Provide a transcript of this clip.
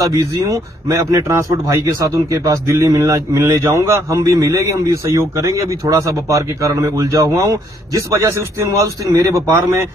Busy हूं, मैं अपने ट्रांसपोर्ट भाई के साथ उनके पास दिल्ली मिलने जाऊंगा, हम भी मिलेंगे, हम भी सहयोग करेंगे। अभी थोड़ा सा व्यापार के कारण मैं उलझा हुआ हूं, जिस वजह से उस दिन हुआ, उस दिन मेरे व्यापार में।